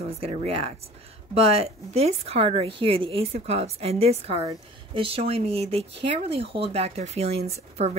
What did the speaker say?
Was going to react. But this card right here, the Ace of Cups, and this card is showing me they can't really hold back their feelings for